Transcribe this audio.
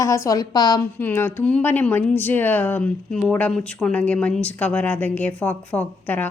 ಸ್ವಲ್ಪ ತುಂಬಾ ಮಂಜು ಮೋಡ ಮುಚ್ಕೊಂಡಂಗೆ, ಮಂಜು ಕವರ್ ಆದಂಗೆ, ಫಾಗ್ ಫಾಗ್ ಥರ.